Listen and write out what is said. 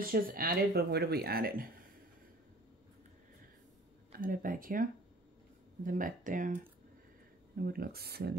Let's just add it, but where do we add it? Add it back here, then back there. It would look silly.